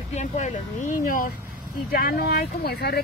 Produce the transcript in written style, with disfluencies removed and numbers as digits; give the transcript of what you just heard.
El tiempo de los niños y ya no hay como esa.